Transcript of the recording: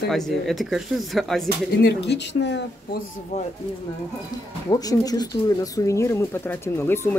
Азия. Это, конечно, за Азия. Энергичная позва, не знаю. В общем, чувствую, на сувениры мы потратим много. И.